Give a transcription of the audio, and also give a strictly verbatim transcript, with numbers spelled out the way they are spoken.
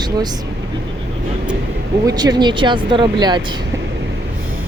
Прийшлось у вечірній час доробляти.